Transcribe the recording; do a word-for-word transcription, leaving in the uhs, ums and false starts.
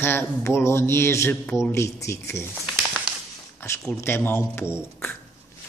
Bolognese politiche. Ascoltiamo un poco.